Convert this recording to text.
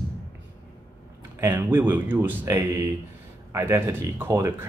And we will use a identity called the